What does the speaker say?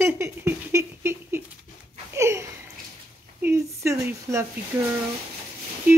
You silly fluffy girl. You